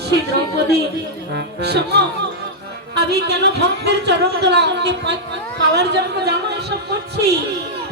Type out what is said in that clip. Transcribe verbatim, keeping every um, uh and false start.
দ্রৌপদী, শোনো, আমি কেন ভক্তের চরণ তোলাকে পাওয়ার জন্য জানো এসব করছি?